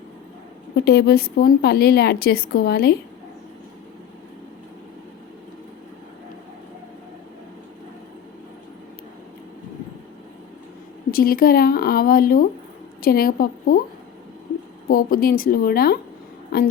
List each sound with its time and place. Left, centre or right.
0.9 s a woman's voice: left
11.1 s speech: left
14.8 s speech: left